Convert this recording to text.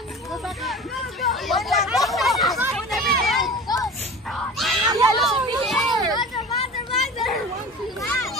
Go back. Go, go, go. Yellow should be here.